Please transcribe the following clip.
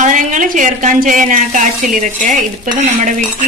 സാധനങ്ങൾ ചേർക്കാൻ ചേന, കാച്ചിൽ ഇതൊക്കെ ഇതിപ്പോ നമ്മുടെ വീട്ടിൽ.